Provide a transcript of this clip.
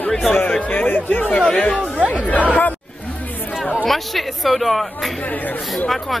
It's Canon G7X. My shit is so dark. I can't.